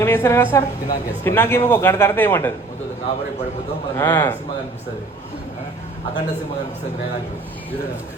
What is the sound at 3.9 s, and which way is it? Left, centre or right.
Speech, centre.